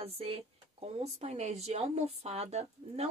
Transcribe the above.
Fazer com os painéis de almofada, não.